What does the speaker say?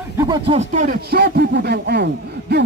You go to a store that your people don't own. You